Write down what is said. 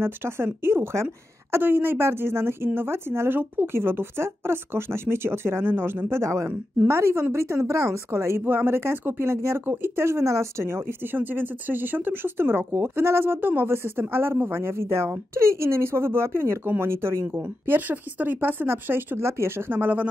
Nad czasem i ruchem, a do jej najbardziej znanych innowacji należą półki w lodówce oraz kosz na śmieci otwierany nożnym pedałem. Marie von Brittan Brown z kolei była amerykańską pielęgniarką i też wynalazczynią i w 1966 roku wynalazła domowy system alarmowania wideo, czyli innymi słowy była pionierką monitoringu. Pierwsze w historii pasy na przejściu dla pieszych namalowano